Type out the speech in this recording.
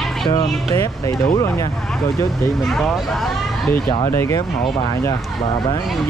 Tôm tép đầy đủ luôn nha. Cô chú anh chị mình có đi chợ đây ghé ủng hộ bà nha. Bà bán.